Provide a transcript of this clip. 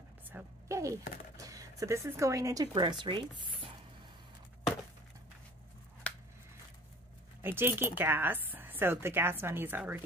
So yay. So this is going into groceries. I did get gas, so the gas money is already